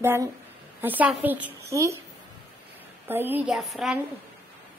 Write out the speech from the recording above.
Dan Syafiqi Bayu Jafran.